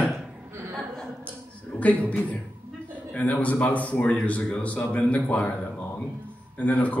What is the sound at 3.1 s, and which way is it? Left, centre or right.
Speech, left.